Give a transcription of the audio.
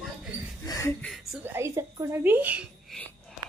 So guys, এখন আমি।